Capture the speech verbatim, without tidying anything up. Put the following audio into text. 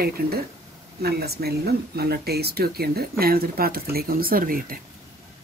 ആയിട്ടുണ്ട്. നല്ല സ്മെല്ലും നല്ല ടേസ്റ്റും ഒക്കെ ഉണ്ട്. ഞാനതൊരു പാത്രത്തിലേക്കൊന്ന് സെർവ് ചെയ്യട്ടെ.